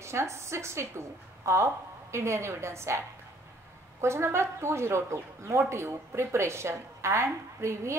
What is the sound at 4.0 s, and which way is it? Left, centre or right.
Speech, right.